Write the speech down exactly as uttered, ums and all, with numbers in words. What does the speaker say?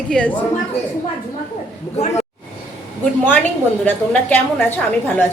Good morning বন্ধুরা, তোমরা কেমন আছো? আমি ভালো আছি।